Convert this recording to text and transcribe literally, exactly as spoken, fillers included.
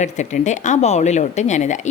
എടുത്തിട്ടുണ്ട്. ആ ബൗളിലോട്ട് ഞാനിതാ.